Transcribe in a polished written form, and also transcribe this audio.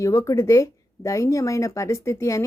యువకుడిదే దైన్యమైన పరిస్థితి అని.